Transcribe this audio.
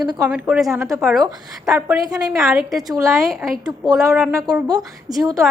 কিন্তু কমেন্ট করে জানাতে পারো। তারপরে এখানে আমি আরেকটা চুলায় একটু পোলাও রান্না করব, যেহেতু।